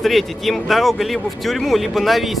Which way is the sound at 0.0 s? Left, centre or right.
Centre.